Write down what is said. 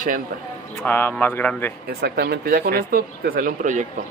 80. Ah, más grande. Exactamente, ya con esto te sale un proyecto.